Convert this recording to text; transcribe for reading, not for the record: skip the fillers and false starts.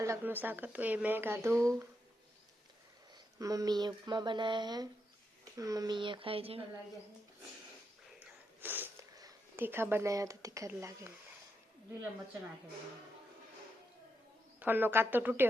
પાલકનું શાક હતું એ મેં ખાધું. મમ્મીએ ઉપમા બનાવ્યા હે, મમ્મી અહીંયા ખાય છે. તીખા બનાવ્યા તો તીખા જ લાગે. લીલા મરચાં નાખેલા. ફોનનો કાચ તો તૂટ્યો.